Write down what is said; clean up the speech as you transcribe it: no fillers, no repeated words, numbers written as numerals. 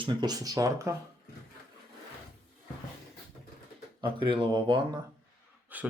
Сушарка, акрилова ванна. Все.